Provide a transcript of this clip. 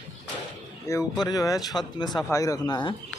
ये ऊपर जो है छत में सफाई रखना है।